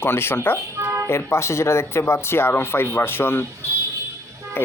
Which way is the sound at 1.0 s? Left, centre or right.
Left.